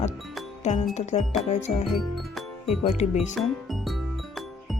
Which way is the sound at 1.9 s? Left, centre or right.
Centre.